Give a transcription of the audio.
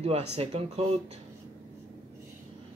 Do a second coat.